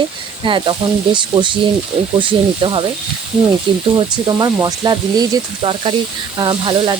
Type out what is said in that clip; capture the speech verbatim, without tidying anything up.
হ্যাঁ, তখন বেশ কষিয়ে কষিয়ে নিতে হবে। হুম, কিন্তু হচ্ছে তোমার মশলা দিলেই যে তরকারি ভালো লাগে।